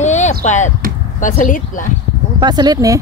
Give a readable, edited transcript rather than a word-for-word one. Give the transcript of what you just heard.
ปลาสลิดล่ะ ปลาสลิดนี่